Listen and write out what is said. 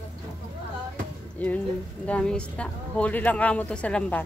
Yun, ang daming isda. Huli lang kamo to sa lambat.